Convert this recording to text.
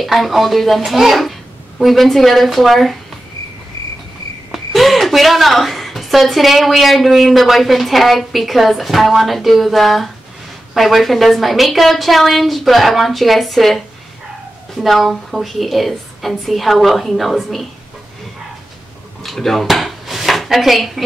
I'm older than him. We've been together for, we don't know. So today we are doing the boyfriend tag because I want to do the my boyfriend does my makeup challenge, but I want you guys to know who he is and see how well he knows me. I don't. Okay.